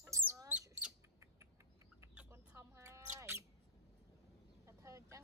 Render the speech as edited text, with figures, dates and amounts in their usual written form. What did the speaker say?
កូនធំហើយតែធ្វើអញ្ចឹង។